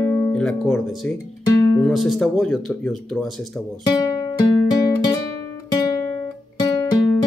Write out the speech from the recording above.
El acorde, ¿sí? Uno hace esta voz y otro hace esta voz.